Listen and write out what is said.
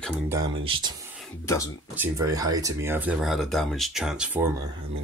Becoming damaged doesn't seem very high to me. I've never had a damaged transformer. I mean,